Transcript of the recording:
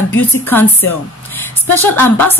Beauty Council. Special Ambassador.